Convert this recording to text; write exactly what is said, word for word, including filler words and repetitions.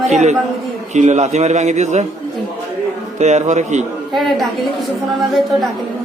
কিলে কিলে লাথি মারি ভাঙি দিয়েছে? তো এরপরে কি? ডাকিলে কিছু ফোন না যায় তো ডাকিলে।